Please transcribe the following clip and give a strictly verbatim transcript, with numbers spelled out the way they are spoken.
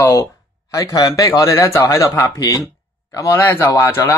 喺強迫我哋咧就喺度拍片。咁我咧就話咗啦。